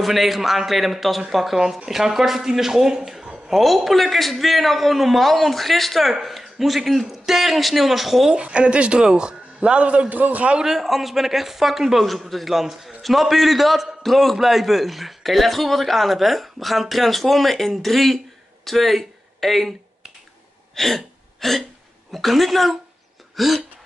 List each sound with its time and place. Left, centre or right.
0.0 s a man's voice: centre
3.5 s a man's voice: centre
8.3 s speech: right
10.1 s a man's voice: right
10.6 s a man's voice: centre
20.7 s a sound: centre
22.1 s a man's voice: centre
23.3 s throat clearing: centre